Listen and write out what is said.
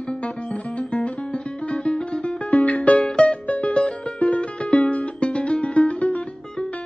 (no speech)